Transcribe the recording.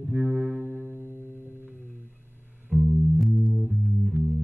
(no speech)